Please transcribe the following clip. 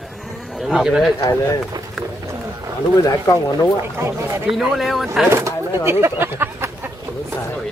อย่างนี้ใช่ไหม ถ่ายเลย หมอนุไปไหนกล้องหมอนุอ่ะ พี่นุเร็วมัน ถ่ายเลยหมอนุ ถ่าย